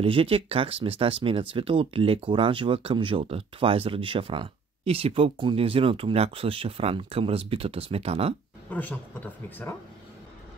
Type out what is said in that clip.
Забележете как сместа сменя цвета от леко оранжева към жълта. Това е заради шафрана. Изсипвам кондензираното мляко с шафран към разбитата сметана. Връщам купата в миксера.